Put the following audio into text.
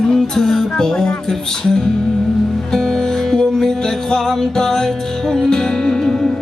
เธอบอกกับฉัน ว่ามีแต่ความตายเท่านั้น